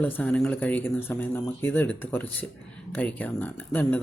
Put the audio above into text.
സാധനങ്ങൾ കഴിക്കുന്ന സമയം നമുക്കിതെടുത്ത് കുറച്ച് കഴിക്കാവുന്നതാണ്. ഇതുണ്ട്.